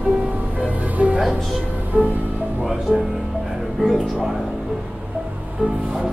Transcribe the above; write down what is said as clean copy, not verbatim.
And the defense was at a real trial.